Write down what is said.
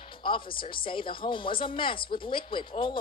Officers say the home was a mess with liquid all